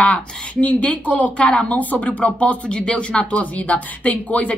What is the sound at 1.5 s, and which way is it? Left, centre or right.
Speech, left.